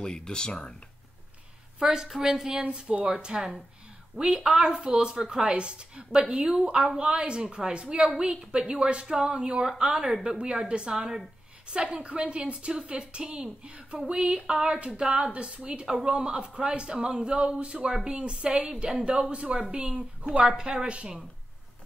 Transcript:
Discerned. 1 Corinthians 4:10. We are fools for Christ, but you are wise in Christ. We are weak, but you are strong. You are honored, but we are dishonored. 2 Corinthians 2:15. For we are to God the sweet aroma of Christ among those who are being saved and those who are perishing.